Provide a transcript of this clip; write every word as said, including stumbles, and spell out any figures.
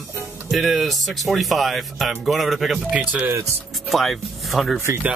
It is six forty-five. I'm going over to pick up the pizza. It's five hundred feet that